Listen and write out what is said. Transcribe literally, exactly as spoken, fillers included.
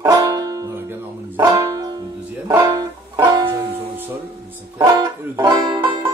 Dans la gamme harmonisée, le deuxième, j'arrive sur le sol, le cinquième et le do.